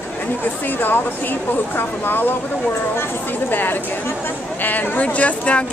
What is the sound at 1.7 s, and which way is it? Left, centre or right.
Speech, left.